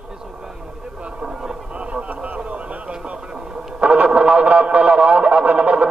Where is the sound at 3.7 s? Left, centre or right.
Right.